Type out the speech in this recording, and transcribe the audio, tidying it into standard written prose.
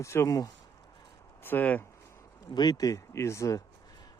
Цьому це вийти із.